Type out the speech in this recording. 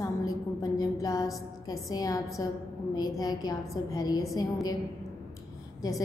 अस्सलाम पंजम क्लास, कैसे हैं आप सब? उम्मीद है कि आप सब खैरियत से होंगे। जैसा।